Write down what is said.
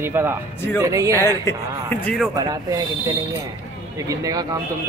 नहीं पता, जीरो नहीं है। हाँ, जीरो बनाते हैं, गिनते नहीं है। ये गिनने का काम तुम।